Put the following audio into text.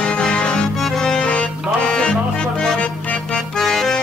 Last and last but one.